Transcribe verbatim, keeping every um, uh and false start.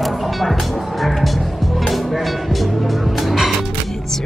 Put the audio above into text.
It's